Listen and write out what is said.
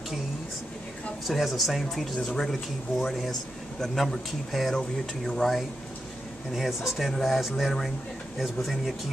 Keys. So it has the same features as a regular keyboard. It has the numbered keypad over here to your right, and it has the standardized lettering as with any keyboard.